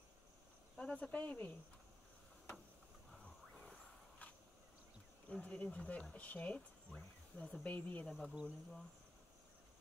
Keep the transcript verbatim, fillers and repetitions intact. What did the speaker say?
Oh, that's a baby. Into, into the shade. Yeah. There's a baby and a baboon as well.